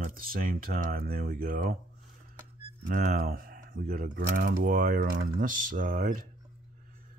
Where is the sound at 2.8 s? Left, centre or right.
Right.